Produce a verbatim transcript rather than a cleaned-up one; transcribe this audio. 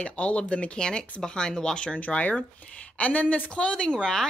All of the mechanics behind the washer and dryer. And then this clothing rack.